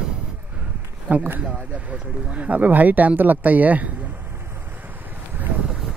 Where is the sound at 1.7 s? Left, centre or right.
Right.